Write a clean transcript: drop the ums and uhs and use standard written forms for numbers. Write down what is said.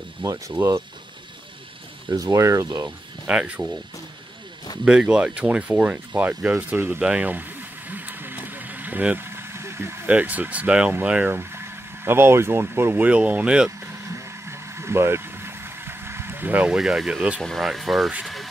Much luck is where the actual big like 24-inch pipe goes through the dam, and it exits down there. I've always wanted to put a wheel on it, but well, we gotta get this one right first.